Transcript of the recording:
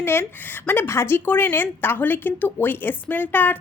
নেন, মানে ভাজি করে নেন, তাহলে কিন্তু ওই স্মেলটা আর